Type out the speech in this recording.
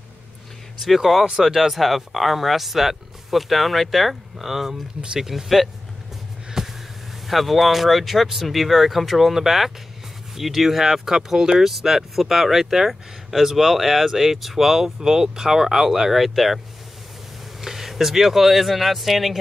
This vehicle also does have armrests that flip down right there, so you can fit, have long road trips and be very comfortable in the back. You do have cup holders that flip out right there, as well as a 12-volt power outlet right there. This vehicle is in outstanding